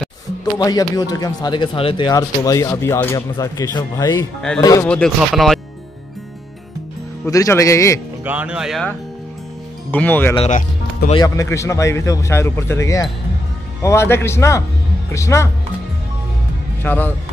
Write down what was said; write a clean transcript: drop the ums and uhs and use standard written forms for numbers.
तो भाई अभी हो चुके हम सारे के सारे तैयार। तो भाई अभी आ गया अपने साथ केशव भाई। और वो देखो अपना भाई उधर ही चले गए, ये गाना आया गुम हो गया लग रहा है। तो भाई अपने कृष्णा भाई भी थे, वो शायद ऊपर चले गए हैं। ओ आजा कृष्णा, कृष्णा सारा।